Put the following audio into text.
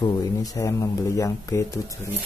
Ini saya membeli yang B7000.